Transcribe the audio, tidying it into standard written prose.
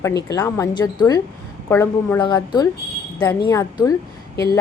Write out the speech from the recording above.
பண்ணிக்கலாம். மஞ்சத்தூள், குழம்பு மிளகாத்தூள், தனியாத்தூள்.